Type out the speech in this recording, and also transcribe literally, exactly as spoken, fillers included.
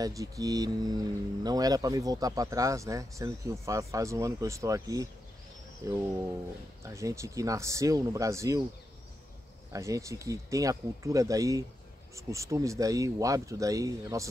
De que não era para me voltar para trás, né? Sendo que faz um ano que eu estou aqui. Eu, a gente que nasceu no Brasil, a gente que tem a cultura daí, os costumes daí, o hábito daí, as nossas.